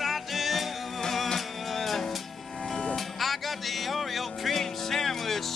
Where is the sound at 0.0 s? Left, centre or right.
Centre.